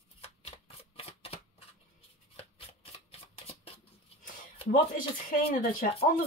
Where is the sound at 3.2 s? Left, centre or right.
Left.